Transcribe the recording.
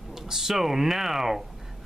So now,